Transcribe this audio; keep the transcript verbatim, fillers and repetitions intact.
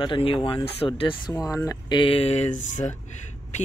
The new ones. So this one is